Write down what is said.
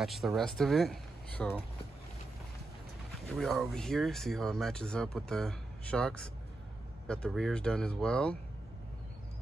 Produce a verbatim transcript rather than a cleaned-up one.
Match the rest of it. So here we are over here. See how it matches up with the shocks. Got the rears done as well.